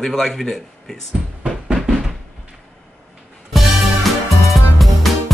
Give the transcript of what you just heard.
Leave a like if you did. Peace.